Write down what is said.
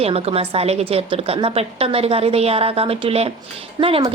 നമുക്ക് മസാലയൊക്കെ ചേർത്ത് കൊടുക്കാം. എന്നാൽ പെട്ടെന്നൊരു കറി തയ്യാറാക്കാൻ പറ്റൂലേ? എന്നാൽ നമുക്ക്.